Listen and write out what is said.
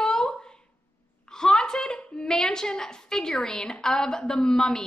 Haunted Mansion figurine of the Mummy.